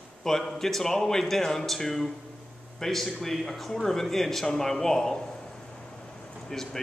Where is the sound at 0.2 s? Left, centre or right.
Centre.